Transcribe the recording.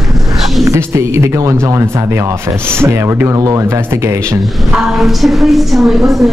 Just the goings on inside the office. Yeah, we're doing a little investigation. So please tell me, what's the